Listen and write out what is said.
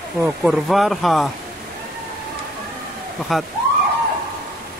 Aw kawr var ha pakhat.